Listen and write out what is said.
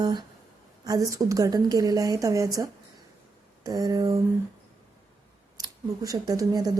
आजच उद्घाटन केलेलं आहे तव्याचं. तर बघू शकता तुम्ही आता.